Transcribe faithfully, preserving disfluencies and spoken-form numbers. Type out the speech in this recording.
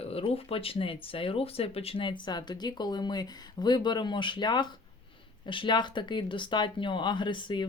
Рух почнеться. І рух цей почнеться тоді, коли ми виберемо шлях, шлях такий достатньо агресивний.